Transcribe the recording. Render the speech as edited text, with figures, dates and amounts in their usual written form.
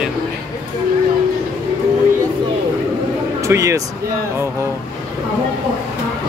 2 years. 2 years. Yeah. Oh.